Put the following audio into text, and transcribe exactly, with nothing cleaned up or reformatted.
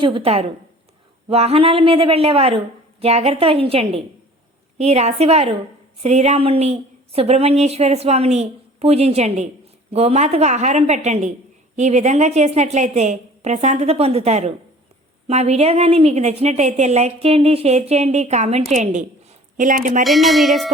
చూపుతారు. వాహనాల మీద వెళ్ళేవారు జాగ్రత్త వహించండి. ఈ రాశివారు శ్రీరాముణ్ణి, సుబ్రహ్మణ్యేశ్వర స్వామిని పూజించండి. గోమాతకు ఆహారం పెట్టండి. ఈ విధంగా చేసినట్లయితే ప్రశాంతత పొందుతారు. మా వీడియో కానీ మీకు నచ్చినట్టయితే లైక్ చేయండి, షేర్ చేయండి, కామెంట్ చేయండి. ఇలాంటి మరెన్నో వీడియోస్.